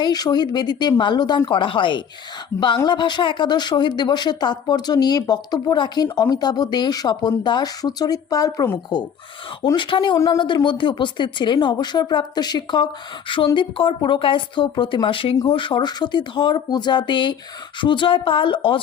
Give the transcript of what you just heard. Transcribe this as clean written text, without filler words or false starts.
শহীদ বেদিতে মাল্যদান করা হয়। বাংলা ভাষা একাদশ শহীদ দিবসের তাৎপর্য নিয়ে বক্তব্য রাখেন অমিতাভ দে, স্বপন দাস, সুচরিত পাল প্রমুখ। অনুষ্ঠানে অন্যান্যদের মধ্যে উপস্থিত ছিলেন অবসরপ্রাপ্ত শিক্ষক সন্দীপ কর পুরকায়স্থ, প্রতিমা সিংহ, সরস্বতী ধর, পূজা দে, সুজয় পাল।